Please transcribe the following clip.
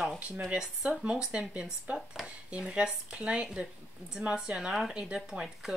Donc, il me reste ça, mon Stampin' Spot. Il me reste plein de dimensionneurs et de points de colle.